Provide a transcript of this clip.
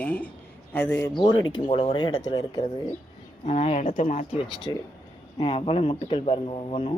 அது போர் அடிக்கும் போல் ஒரே இடத்துல இருக்கிறது. ஆனால் இடத்த மாற்றி வச்சுட்டு அவ்வளோ மொட்டுக்கள் பாருங்கள் ஒவ்வொன்றும்.